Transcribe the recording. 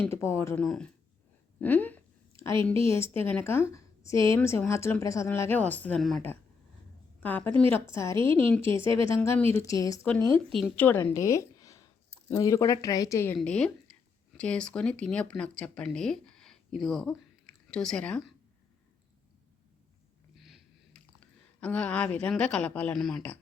మెంతి పౌడరును ఆ రెండు వేస్తే కనుక సేమ్ సింహాచలం ప్రసాదంలాగే వస్తుంది అనమాట. కాకపోతే మీరు ఒకసారి నేను చేసే విధంగా మీరు చేసుకొని తిని చూడండి. మీరు కూడా ట్రై చేయండి. చేసుకొని తిని అప్పుడు నాకు చెప్పండి. ఇదిగో చూసారా, ఆ విధంగా కలపాలన్నమాట.